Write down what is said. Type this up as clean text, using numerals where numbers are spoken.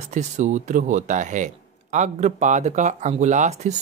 सूत्र होता है। अग्रपाद का अंगुलास्थि